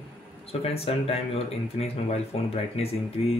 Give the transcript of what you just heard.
So friends, sometime your Infinix mobile phone brightness increase.